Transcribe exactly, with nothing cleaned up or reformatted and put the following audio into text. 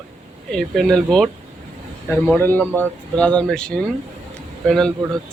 এই panel board, এর model number হচ্ছে brother machine, panel board হচ্ছে।